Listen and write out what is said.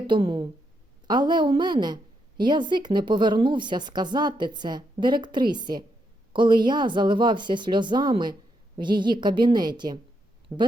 Тому. Але у мене язик не повернувся сказати це директрисі, коли я заливався сльозами в її кабінеті.